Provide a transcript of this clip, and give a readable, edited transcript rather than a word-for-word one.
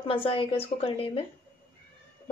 मज़ा आएगा इसको करने में।